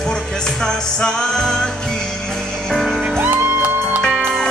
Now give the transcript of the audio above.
Porque estás aquí.